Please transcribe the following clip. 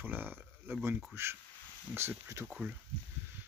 Pour la bonne couche. Donc c'est plutôt cool.